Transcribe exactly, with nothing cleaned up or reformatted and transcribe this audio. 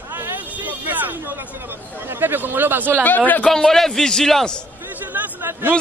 Peuple congolais bazolanda. Peuple congolais, vigilance. Nous.